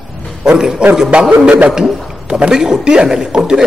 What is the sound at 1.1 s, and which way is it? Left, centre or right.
A man's voice, right.